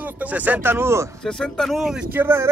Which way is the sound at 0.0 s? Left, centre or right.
Centre.